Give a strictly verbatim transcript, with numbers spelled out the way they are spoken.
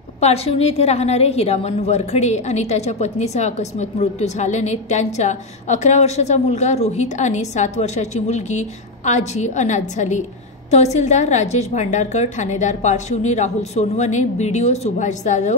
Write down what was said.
पारशिवनी येथे राहणारे हिरामन वरखडे आणि त्याच्या पत्नीचा अकस्मात मृत्यू झाल्याने त्यांचा अकरा वर्षाचा मुलगा रोहित आणि सात वर्षाची मुलगी आजी अनाथ झाली. तहसीलदार राजेश भांडारकर, ठाणेदार पारशिवनी राहुल सोनवणे, बीडीओ सुभाष जाधव.